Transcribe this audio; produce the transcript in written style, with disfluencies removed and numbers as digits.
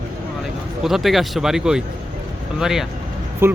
কোথা থেকে আসছো, বাড়ি কই? ফুলবাড়িয়া।